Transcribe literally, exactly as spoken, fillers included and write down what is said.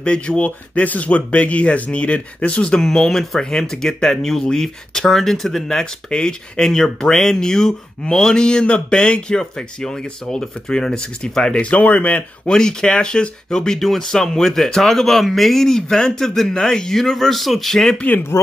Individual. This is what Big E has needed. This was the moment for him to get that new leaf turned into the next page and your brand new Money in the Bank hero fix. He only gets to hold it for three hundred sixty-five days. Don't worry, man. When he cashes, he'll be doing something with it. Talk about main event of the night. Universal Champion